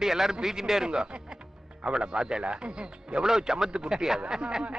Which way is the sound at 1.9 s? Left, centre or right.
Right.